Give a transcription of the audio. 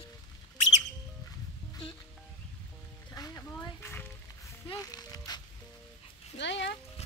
ធ្វើអីហ៎បយហឹមអីហ៎?